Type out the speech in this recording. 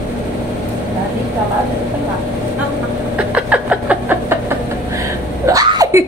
Dali pra lá, dali pra lá.